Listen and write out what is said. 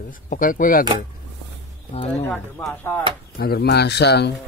Pokoke kowe angger anu. Angger masang.